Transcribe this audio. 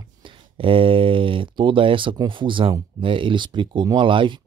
toda essa confusão, né? Ele explicou numa live.